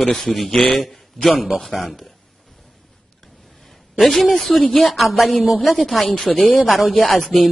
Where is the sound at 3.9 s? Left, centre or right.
Centre.